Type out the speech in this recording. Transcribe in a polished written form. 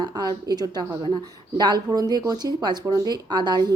আর এঁচোড়টা হবে না। ডাল ফোড়ন দিয়ে করছি, পাঁচ ফোড়ন দিয়ে আদা।